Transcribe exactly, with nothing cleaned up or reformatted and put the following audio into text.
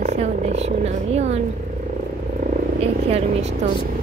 Se aude și un avion. E chiar mișto.